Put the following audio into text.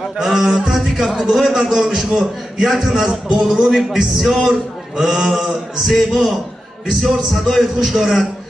Таҳти кафкӯбиҳои бардавоми шумо як тан аз бонувони бисёр зебо, бисёр садои хуш дорад.